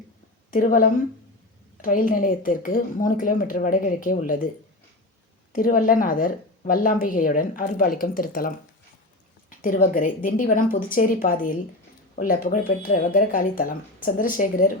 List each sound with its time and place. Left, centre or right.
0.5 s a woman's voice: left
5.5 s a woman's voice: left